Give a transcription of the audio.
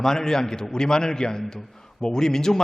나만을 위한 기도, 우리만을 위한 기도, 뭐 우리 민족만.